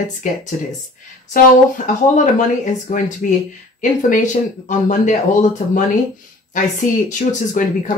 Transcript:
Let's get to this. So a whole lot of money is going to be information on Monday, a whole lot of money. I see truth is going to be coming.